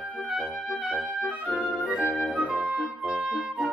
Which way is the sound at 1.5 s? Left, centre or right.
Centre.